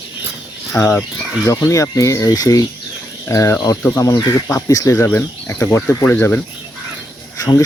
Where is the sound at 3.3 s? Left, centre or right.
Left.